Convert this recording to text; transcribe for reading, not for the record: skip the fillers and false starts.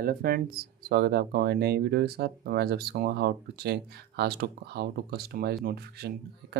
Hello friends, स्वागत है आपका हमारी नई वीडियो के साथ। तो मैं जब सिखाऊंगा how to customize notification icon.